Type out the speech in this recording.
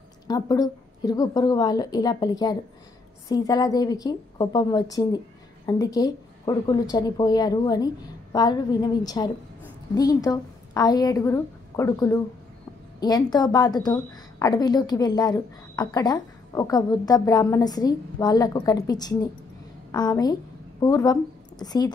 అప్పుడు ఇరుగు పొరుగు వాళ్ళు ఇలా పలికారు, సీతలాదేవికి కోపం వచ్చింది, అందుకే కొడుకులు చనిపోయారు అని వాళ్ళు వినవించారు. దీంతో ఆ ఏడుగురు కొడుకులు ఎంతో బాధతో అడవిలోకి వెళ్ళారు. అక్కడ ఒక వృద్ధ బ్రాహ్మణ స్త్రీ వాళ్లకు కనిపించింది. ఆమె పూర్వం సీత.